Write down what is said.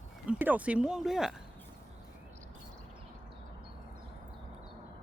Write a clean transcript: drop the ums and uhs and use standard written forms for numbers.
มีดอกสีม่วงด้วยอะ